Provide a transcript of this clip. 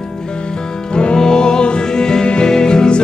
All things.